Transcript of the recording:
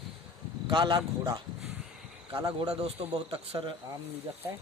काला घोड़ा। काला घोड़ा दोस्तों बहुत अक्सर आम मिल जाता है।